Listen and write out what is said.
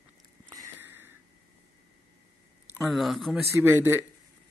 Allora, come si vede,